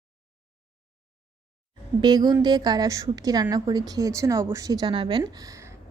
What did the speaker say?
বেগুন দিয়ে কারা শুটকি রান্না করে খেয়েছেন অবশ্যই জানাবেন।